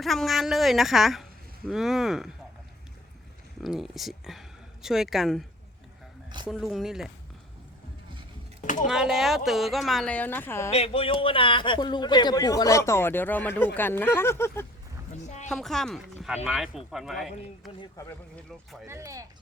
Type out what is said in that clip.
ทำงานเลยนะคะ นี่สิช่วยกัน คุณลุงนี่แหละ มาแล้วเต๋อก็มาแล้วนะคะ เบรกบูยุนะ คุณลุงก็จะปลูกอะไรต่อ เดี๋ยวเรามาดูกันนะคะค่ำ พันไม้ปลูกพันไม้ เพิ่นเฮ็ดข่อยไปเพิ่นเฮ็ดรถข่อย นั่นแหละ